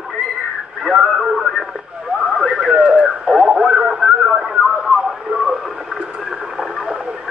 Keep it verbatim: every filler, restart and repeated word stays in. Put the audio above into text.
Il y en a d'autres. Fait que, on va pouvoir continuer tranquillement.